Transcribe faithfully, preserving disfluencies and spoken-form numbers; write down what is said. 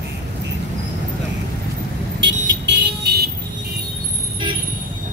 (no speech)